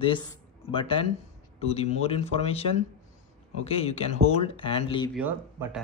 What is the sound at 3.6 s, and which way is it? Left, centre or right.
Speech, centre.